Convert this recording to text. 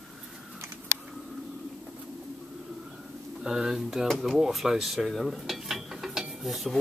And the water flows through them. And as the